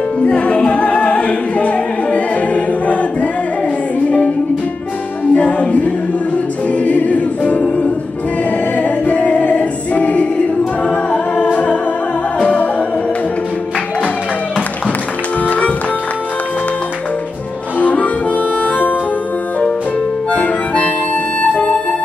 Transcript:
The beautiful Tennessee.